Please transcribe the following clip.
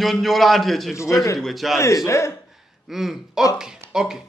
Nyonnyola nti ekintu bwe kiti bwe kyali. Okay.